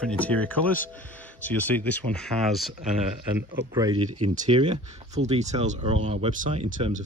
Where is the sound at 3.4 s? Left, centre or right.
Centre.